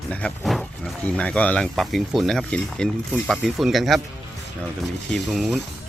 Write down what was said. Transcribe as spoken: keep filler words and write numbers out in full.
นะครับทีมงานก็กำลังปรับหินฝุ่นนะครับเห็นเห็นหินฝุ่นปรับหินฝุ่นกันครับ เราจะมีทีมตรงนู้น